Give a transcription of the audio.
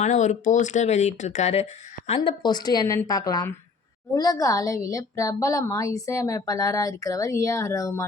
ஒரு போஸ்ட்டை வெளியிட்டிருக்காரு. அந்த போஸ்ட்டு என்னன்னு பார்க்கலாம். உலக அளவில் பிரபலமாக இசையமைப்பாளராக இருக்கிறவர் ஏஆர் ரஹ்மான்.